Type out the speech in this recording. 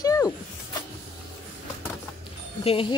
Cute. Then